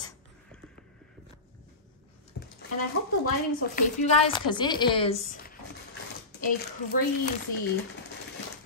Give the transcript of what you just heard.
And I hope the lighting's okay for you guys, because it is a crazy